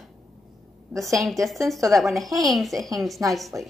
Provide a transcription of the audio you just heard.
The same distance so that when it hangs, it hangs nicely.